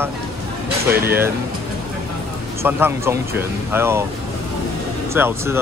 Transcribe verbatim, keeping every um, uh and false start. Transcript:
水莲、川烫中卷，还有最好吃的。